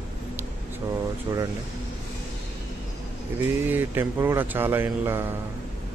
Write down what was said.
So చూడండి, ఇది temple కూడా చాలా ఏళ్ళ.